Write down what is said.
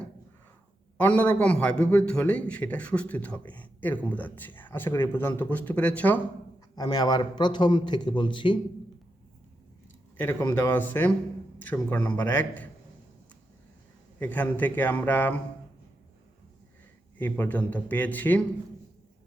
অন্যরকম হয়, বিপরীত হলেই সেটা সুস্থিত হবে, এরকম বোঝাচ্ছে। আশা করি এ পর্যন্ত বুঝতে পেরেছ। আমি আবার প্রথম থেকে বলছি। এরকম দেওয়া আছে সমীকরণ নাম্বার 1। এখান থেকে আমরা এই পর্যন্ত পেয়েছি।